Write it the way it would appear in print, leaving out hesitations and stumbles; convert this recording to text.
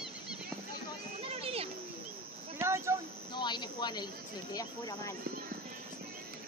No, ahí me juegan el... Me quedé afuera mal.